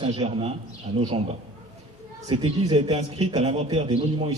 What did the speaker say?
Saint-Germain à Nogent-le-Bas. Cette église a été inscrite à l'inventaire des monuments